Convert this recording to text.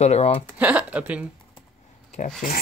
Spelled it wrong. Opinion. Caption.